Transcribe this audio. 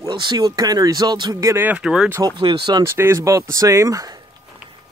We'll see what kind of results we get afterwards. Hopefully the sun stays about the same.